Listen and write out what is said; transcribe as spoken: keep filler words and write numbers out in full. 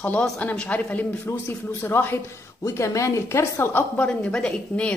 خلاص أنا مش عارف الم فلوسي، فلوسي راحت. وكمان الكارثة الأكبر ان بدات ناس.